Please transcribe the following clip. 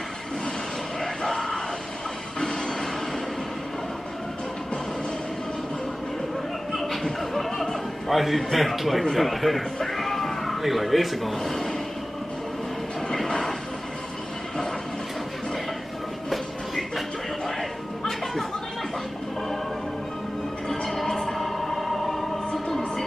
Why is he bent like that? Nigga like Ace gone. 僕たちはいつか外の世